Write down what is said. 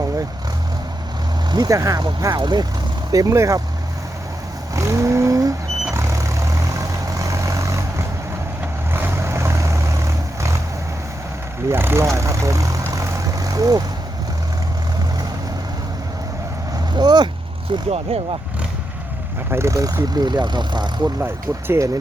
องเอ้ย มีแต่ฮากบักพร้าวไหม เต็มเลยครับ เรียบร้อยครับผม โอ้ โอ้ สุดยอดแฮงว่ะ ไผได้เบิ่งคลิปนี้แล้วก็ฝากกดไลค์กดแชร์แหน่